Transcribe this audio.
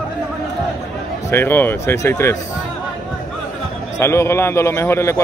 6 Robert, 6-6-3. Saludos, Rolando, lo mejor del Ecuador.